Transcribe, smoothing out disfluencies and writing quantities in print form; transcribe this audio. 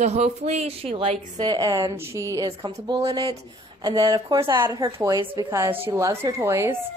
So hopefully she likes it and she is comfortable in it. And then of course I added her toys because she loves her toys.